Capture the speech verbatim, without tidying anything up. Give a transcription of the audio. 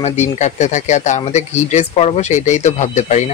আমার দিন কাটতে থাকে, আর তার মধ্যে কী ড্রেস পরবো সেটাই তো ভাবতে পারি না।